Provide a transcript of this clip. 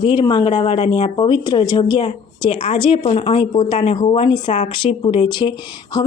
વીર માંગડાવાળાની આ પવિત્ર જગ્યા જે આજે પણ અહીં પોતાને હોવાની સાક્ષી પૂરે છે. હવે.